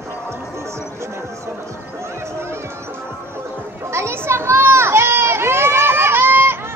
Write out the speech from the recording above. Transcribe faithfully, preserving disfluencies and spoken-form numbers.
Allez Sarah! Allez.